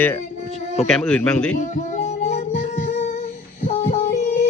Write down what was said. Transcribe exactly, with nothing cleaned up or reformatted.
โปรแกรมอื่นบ้างสิ คน